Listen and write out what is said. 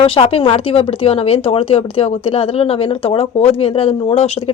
ನಾವು ಶಾಪಿಂಗ್ ಮಾಡ್ತೀವೋ ಬಿಡ್ತೀವೋ, ನಾವೇನು ತೊಗೊಳ್ತೀವೋ ಬಿಡ್ತೀವೋ ಗೊತ್ತಿಲ್ಲ. ಅದರಲ್ಲೂ ನಾವೇನಾದ್ರು ತೊಗೊಳಕ್ಕೆ ಹೋದ್ವಿ ಅಂದರೆ ಅದನ್ನ ನೋಡೋ ಅಷ್ಟೊತ್ತಿಗೆ.